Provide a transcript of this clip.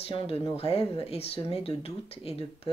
De nos rêves est semée de doutes et de peurs.